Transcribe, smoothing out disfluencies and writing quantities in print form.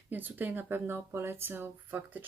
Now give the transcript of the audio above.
Więc tutaj na pewno polecę faktycznie.